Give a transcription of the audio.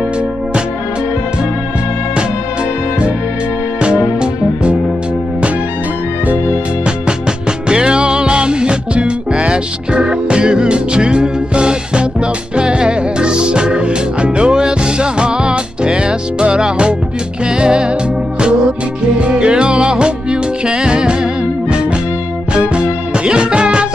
Girl, I'm here to ask you to forget the past. I know it's a hard task, but I hope you can. Hope you can. Girl, I hope you can. If there's